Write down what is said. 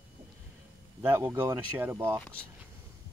That will go in a shadow box.